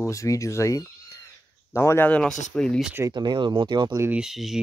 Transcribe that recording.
Os vídeos aí. Dá uma olhada nas nossas playlists aí também. Eu montei uma playlist de